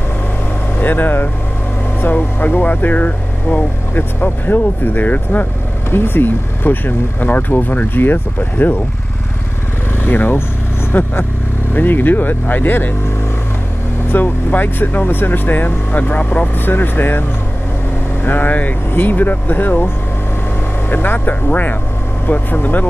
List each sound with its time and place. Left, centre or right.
0.7 s speech: left
3.9 s speech: left
5.9 s speech: left
10.0 s speech: left
14.1 s speech: left
18.2 s speech: left
20.9 s speech: left